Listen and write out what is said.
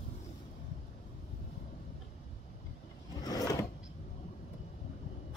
(no speech)